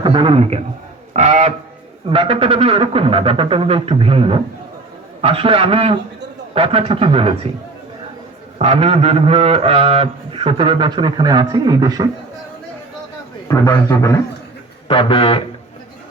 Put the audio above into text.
বলেননি কেন? ব্যাপারটা বোধহয় এরকম না, ব্যাপারটা বোধহয় একটু ভিন্ন। আসলে আমি কথা ঠিকই বলেছি। আমি দীর্ঘ 17 বছর এখানে আছি এই দেশে প্রবাস জীবনে, তবে।